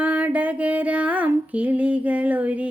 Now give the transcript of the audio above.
പാടകരാം കിളികളൊരി.